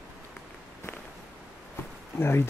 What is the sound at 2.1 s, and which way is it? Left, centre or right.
Speech, left.